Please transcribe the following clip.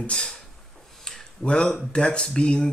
Well, that's been